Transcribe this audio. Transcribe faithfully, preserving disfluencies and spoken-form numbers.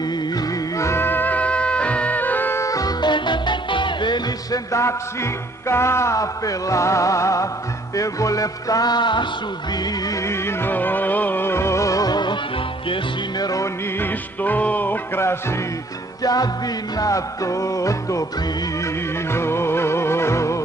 Δεν είσαι εντάξει κάπελα, εγώ λεφτά σου δίνω και εσύ νερώνεις το κρασί κι αδυνατό το πίνω.